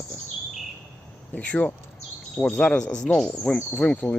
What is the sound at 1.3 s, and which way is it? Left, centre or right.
Speech, left.